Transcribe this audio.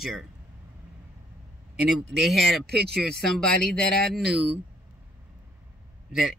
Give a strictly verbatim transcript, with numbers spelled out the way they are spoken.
And it, they had a picture of somebody that I knew that.